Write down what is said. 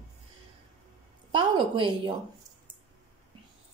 Paulo Coelho.